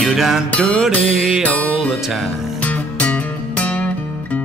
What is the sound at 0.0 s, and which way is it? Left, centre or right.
Music, centre.